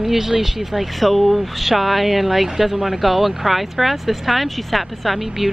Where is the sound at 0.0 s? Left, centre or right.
Centre.